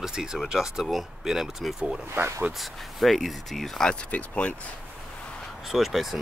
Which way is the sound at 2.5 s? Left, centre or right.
Centre.